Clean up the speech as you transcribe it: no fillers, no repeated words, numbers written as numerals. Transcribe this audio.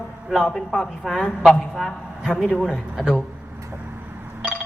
หล่อเป็นปอบผีฟ้า บอกผีฟ้า ทำให้ดูหน่อย อ่ะดู